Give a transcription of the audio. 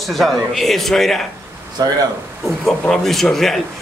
Sellado. Eso era sagrado. Un compromiso real.